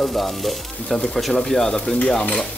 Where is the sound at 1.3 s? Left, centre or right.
Centre.